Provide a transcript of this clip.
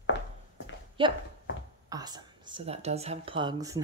Yep, awesome. So that does have plugs.